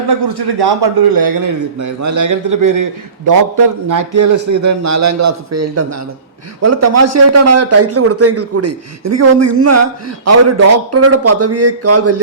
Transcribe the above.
കുറിച്ചിട്ട് ഞാൻ പണ്ടൊരു ലേഖനം എഴുതിയിട്ടുണ്ടായിരുന്നു. ആ ലേഖനത്തിന്റെ പേര് ഡോക്ടർ ഞാറ്റ്യേല ശ്രീധരൻ 4ാം ക്ലാസ് ഫെയിൽഡ് എന്നാണ്. വളരെ തമാശയായിട്ടാണ് ആ ടൈറ്റിൽ കൊടുത്തതെങ്കിൽ കൂടി എനിക്ക് തോന്നുന്നു ഇന്ന് ആ ഒരു ഡോക്ടറുടെ പദവിയേക്കാൾ വലിയ